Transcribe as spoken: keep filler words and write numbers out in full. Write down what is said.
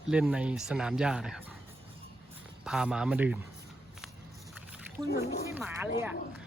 เล่นในสนามหญ้านะครับ พาหมามาเดิน คุณเหมือนไม่ใช่หมาเลยอ่ะ